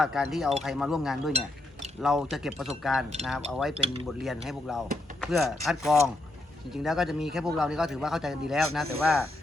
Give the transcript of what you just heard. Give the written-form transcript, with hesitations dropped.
การที่เอาใครมาร่วมงานด้วยเนี่ย เราจะเก็บประสบการณ์นะครับเอาไว้เป็นบทเรียนให้พวกเราเพื่อคัดกรอง จริงๆแล้วก็จะมีแค่พวกเรานี่ก็ถือว่าเข้าใจกันดีแล้วนะแต่ว่า